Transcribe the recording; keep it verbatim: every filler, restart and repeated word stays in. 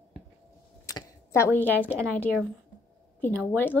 That way you guys get an idea of, you know, what it looks